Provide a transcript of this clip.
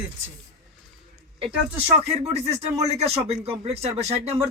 দিচ্ছি। এটা হচ্ছে শখের body system, Mallika shopping complex, 4/60 নম্বর।